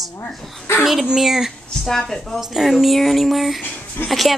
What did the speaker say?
I need a mirror. Stop it, both Is there a mirror anywhere? I can't.